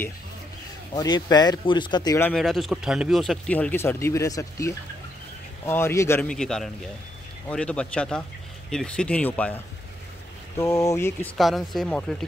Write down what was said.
और ये पैर पूर इसका टेढ़ा मेढ़ा, तो इसको ठंड भी हो सकती है, हल्की सर्दी भी रह सकती है। और ये गर्मी के कारण गया है। और ये तो बच्चा था, ये विकसित ही नहीं हो पाया, तो ये किस कारण से मॉर्टेलिटी।